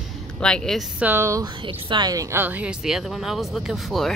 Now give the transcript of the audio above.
Like, it's so exciting. Oh, here's the other one I was looking for.